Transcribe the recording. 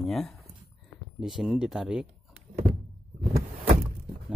Di sini ditarik.